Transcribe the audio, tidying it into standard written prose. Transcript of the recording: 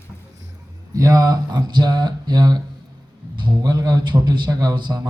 या आमच्या या भोगलगाव छोट्याशा गावचा.